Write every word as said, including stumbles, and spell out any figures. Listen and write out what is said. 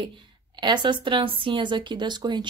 Essas trancinhas aqui das correntinhas.